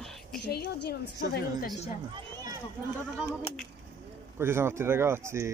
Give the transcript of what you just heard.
Dice, io oggi non sono venuta, dice. Non dovevamo venire. Qua ci sono altri ragazzi.